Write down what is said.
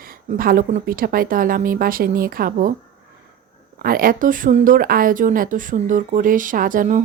ভালো কোনো পিঠা পাই তাহলে আমি বাসায় নিয়ে খাবো। আর এত সুন্দর আয়োজন, এত সুন্দর করে সাজানো।